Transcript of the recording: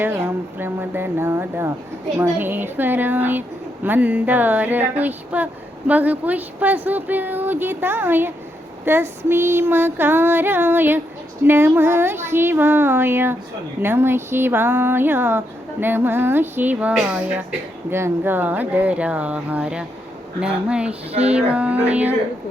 ప్రమదనాద మహేశ్వరాయ మందార పుష్ప బహుపుష్ప సుపూజితాయ తస్మై మకారాయ నమః శివాయ నమః శివాయ నమః శివాయ గంగాధరాహర నమః శివాయ.